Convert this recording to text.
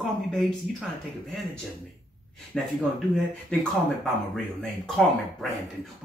Call me babe, so you trying to take advantage of me. Now, if you're going to do that, then call me by my real name. Call me Brandon.